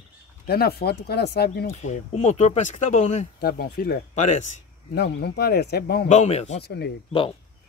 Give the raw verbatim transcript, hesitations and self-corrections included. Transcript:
Até na foto o cara sabe que não foi. O motor parece que tá bom, né? Tá bom, filé. Parece. Não, não parece, é bom. Bom mesmo. Funcionei. Bom.